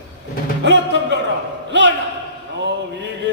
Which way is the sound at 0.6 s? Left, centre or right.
Right.